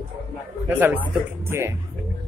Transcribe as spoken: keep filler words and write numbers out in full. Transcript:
Terus habis itu kece.